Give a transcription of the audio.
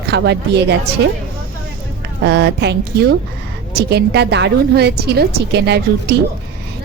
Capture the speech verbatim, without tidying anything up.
খাবার দিয়ে গেছে। Thank you. চিকেনটা দারুণ হয়েছিল, চিকেন আর রুটি।